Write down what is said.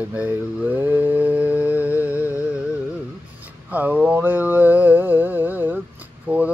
May live. I'll only live for the